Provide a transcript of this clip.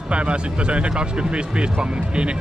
Päivää sitten söin se 25 piispamunkkiä, niin.